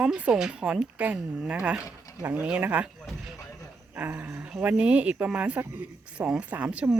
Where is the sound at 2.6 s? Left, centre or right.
Right.